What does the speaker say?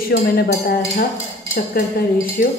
मैंने बताया था, शक्कर का रेशियो।